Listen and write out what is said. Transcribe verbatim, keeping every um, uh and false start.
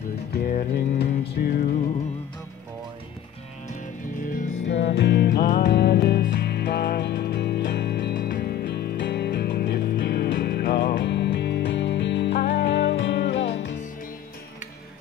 But getting to the point that is the hardest part. If you call, I will answer.